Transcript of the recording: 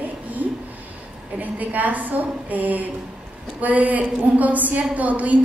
Y en este caso puede un concierto tú.